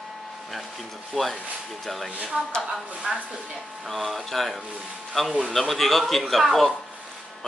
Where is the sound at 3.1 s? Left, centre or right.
Right.